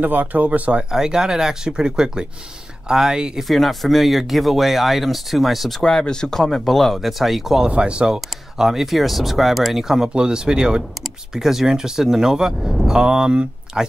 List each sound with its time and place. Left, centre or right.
0.0 s speech: right
0.8 s speech: centre
3.4 s speech: centre
5.8 s speech: centre
7.6 s speech: right